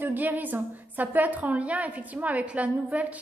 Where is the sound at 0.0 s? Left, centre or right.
Right.